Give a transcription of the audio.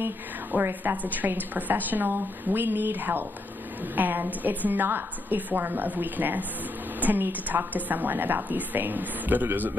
Or if that's a trained professional, we need help. And it's not a form of weakness to need to talk to someone about these things. That it doesn't.